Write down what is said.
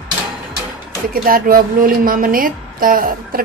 Sekitar 25 menit.